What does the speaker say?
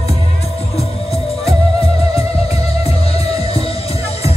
(no speech)